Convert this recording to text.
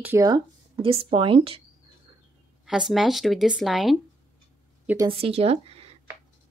Here, this point has matched with this line. You can see here.